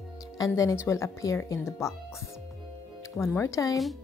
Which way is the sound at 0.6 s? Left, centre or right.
Left.